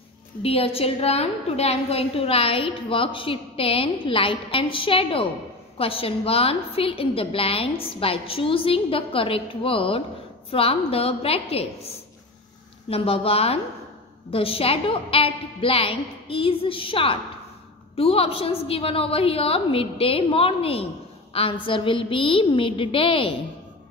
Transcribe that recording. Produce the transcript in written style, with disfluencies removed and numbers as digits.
Dear children, today I am going to write worksheet 10, Light and Shadow. Question 1, fill in the blanks by choosing the correct word from the brackets. Number 1, the shadow at blank is short. Two options given over here, midday, morning. Answer will be midday.